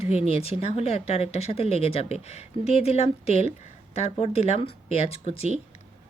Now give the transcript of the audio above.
ধুয়ে নিয়েছি, না হলে একটা আরেকটার সাথে লেগে যাবে। দিয়ে দিলাম তেল, তারপর দিলাম পেঁয়াজ কুচি।